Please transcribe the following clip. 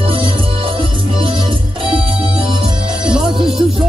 Life is too short.